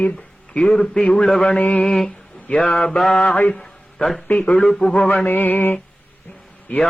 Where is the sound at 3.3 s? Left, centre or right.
Left.